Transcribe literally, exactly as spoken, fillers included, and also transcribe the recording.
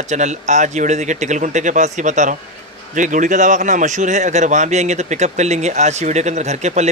Channel. आज ये video देखिए टिकलकुंटे के पास की बता रहा हूँ, जो कि गुड़ी का दवाखाना मशहूर है। अगर वहाँ भी आएंगे तो पिकअप कर लेंगे। आज की वीडियो के अंदर घर के पल्ले।